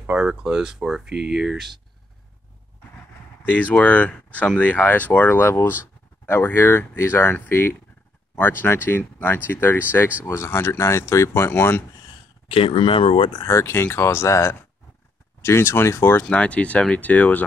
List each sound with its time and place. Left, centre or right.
0.0 s speech: centre
3.4 s speech: centre
12.7 s speech: left
13.5 s speech: left
16.3 s speech: centre